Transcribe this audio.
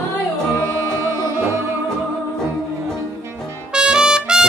My own.